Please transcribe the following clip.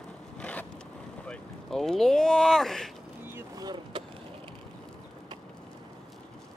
Лох! Пидор.